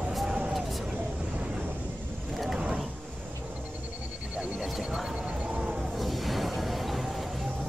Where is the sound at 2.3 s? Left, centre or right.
Centre.